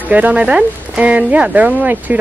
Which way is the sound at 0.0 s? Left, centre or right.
Right.